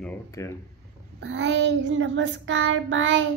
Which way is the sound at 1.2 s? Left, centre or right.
Right.